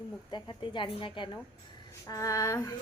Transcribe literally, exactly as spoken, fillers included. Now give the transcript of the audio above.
মুখ দেখাতে জানি না কেন।